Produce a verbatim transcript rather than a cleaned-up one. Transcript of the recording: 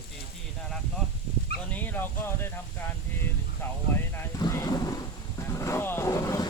ที่น่ารักเนาะตอนนี้เราก็ได้ทำการเทหลุมเสาไว้นะ FC นะก็